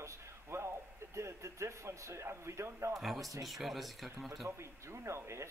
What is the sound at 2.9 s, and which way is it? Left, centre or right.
Speech, centre.